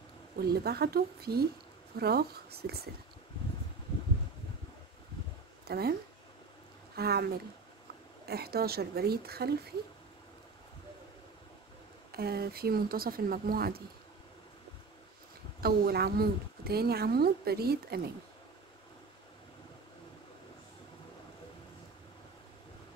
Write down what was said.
واللي بعده فيه فراغ سلسلة. تمام. هعمل 11 بريد خلفي في منتصف المجموعة دي، أول عمود وتاني عمود بريد أمامي.